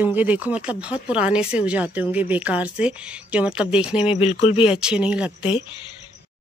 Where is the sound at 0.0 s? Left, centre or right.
Centre.